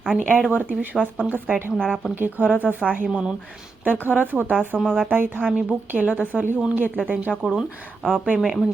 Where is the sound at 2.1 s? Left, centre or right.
Right.